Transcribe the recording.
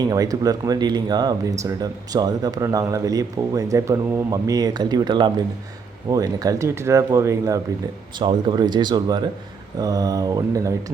வயிற்றுக்குள்ளே இருக்கும்போது டீலிங்கா அப்படின்னு சொல்லிட்டு. ஸோ அதுக்கப்புறம் நாங்கள்லாம் வெளியே போவோம், என்ஜாய் பண்ணுவோம், மம்மியை கழட்டி விட்டுடலாம் அப்படின்னு. ஓ, என்னை கழட்டி விட்டுட்டு தான் போவீங்களா அப்படின்னு. ஸோ அதுக்கப்புறம் விஜய் சொல்வார், ஒன்று நான் விட்டு.